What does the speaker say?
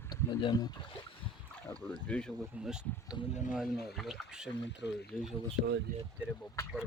મજાનો આપણું જોઈ શકો છો, મસ્ત મજાનો આજનો લુક છે મિત્રો, જોઈ શકો છો. જે અત્યારે બપોર.